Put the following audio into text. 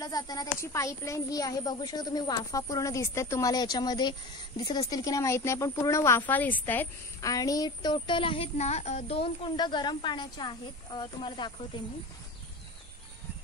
जाताना त्याची पाईपलाईन ही आहे, बघू शकता तुम्ही. वाफा पूर्ण दिसतात तुम्हाला याच्यामध्ये, दिसत असतील की नाही माहित नाही, पण पूर्ण वाफा दिसत आहेत. आणि टोटल आहेत ना 2 कुंड गरम पाण्याचे आहेत, तुम्हाला दाखवते मी.